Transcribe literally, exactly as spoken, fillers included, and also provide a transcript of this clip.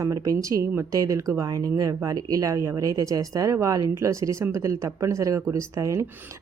సమర్పించి ముత్తైదులకు వాయనంగా ఇవ్వాలి. ఇలా ఎవరైతే చేస్తారో వాళ్ళ ఇంట్లో సిరి సంపదలు తప్పనిసరిగా కురుస్తాయని.